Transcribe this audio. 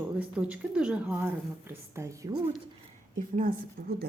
Листочки дуже гарно пристають, і в нас буде.